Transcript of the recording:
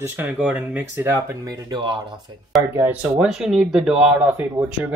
Just gonna go ahead and mix it up and make a dough out of it. Alright guys, so once you knead the dough out of it, what you're